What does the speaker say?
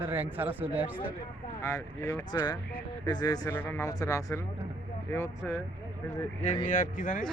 Rank ছাড়া চলে আসছে। আর এ হচ্ছে এই যে ছেলেটার নাম হচ্ছে রাসেল, এ হচ্ছে এই যে এ মিয়ার কি জানি।